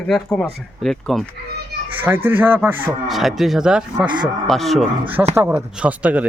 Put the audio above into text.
Rate কম আছে। Rate কম। 37,500। 37,000 500। 500। সস্তা করে দেবো। সস্তা করে।